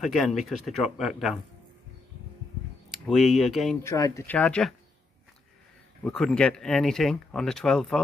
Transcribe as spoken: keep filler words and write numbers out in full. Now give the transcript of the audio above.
Again because they dropped back down. We again tried the charger. We couldn't get anything on the twelve volt.